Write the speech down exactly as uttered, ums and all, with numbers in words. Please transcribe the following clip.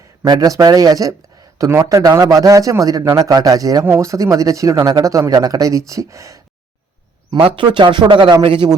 ম্যাড্রাস পায়রাই আছে। তো নটটা ডানা বাঁধা আছে, মাদিটার ডানা কাটা আছে। এরকম অবস্থাতেই মাদিটা ছিল ডানা কাটা, তো আমি ডানা কাটাই দিচ্ছি। মাত্র চারশো টাকা দাম রেখেছি।